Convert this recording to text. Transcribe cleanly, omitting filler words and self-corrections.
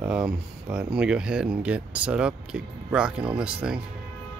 But I'm gonna go ahead and get set up, get rocking on this thing.